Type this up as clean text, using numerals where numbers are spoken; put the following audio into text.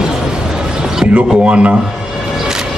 Biloko wana.